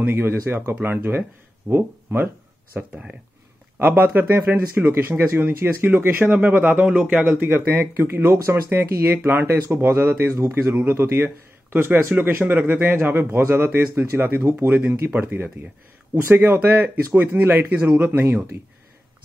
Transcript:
होने की वजह से आपका प्लांट जो है वो मर सकता है। अब बात करते हैं फ्रेंड्स इसकी लोकेशन कैसी होनी चाहिए। इसकी लोकेशन अब मैं बताता हूँ लोग क्या गलती करते हैं, क्योंकि लोग समझते हैं कि ये एक प्लांट है, इसको बहुत ज़्यादा तेज़ धूप की ज़रूरत होती है, तो इसको ऐसी लोकेशन में रख देते हैं जहाँ पे बहुत ज़्यादा तेज़ चिलचिलाती धूप पूरे दिन की पड़ती रहती है। उससे क्या होता है, इसको इतनी लाइट की ज़रूरत नहीं होती।